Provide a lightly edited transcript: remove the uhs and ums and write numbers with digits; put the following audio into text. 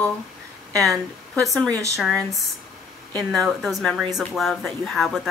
And put some reassurance in those memories of love that you have with